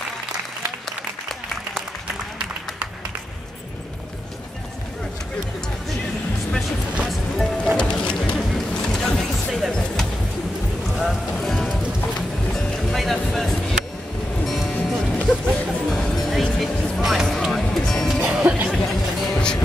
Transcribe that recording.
Special for festival. No, you stay there. I'm going to play that first for you. Name it Firefly.